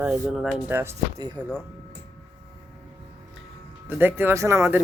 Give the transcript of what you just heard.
এই জন্য লাইনটা আসতেই হলো। তো দেখতে পাচ্ছেন আমাদের।